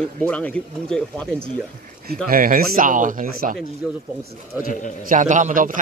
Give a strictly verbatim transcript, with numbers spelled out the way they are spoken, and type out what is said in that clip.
无人会去买这发电机啊，嘿，很少很少。发电机就是疯子，而且现在都他们都不太。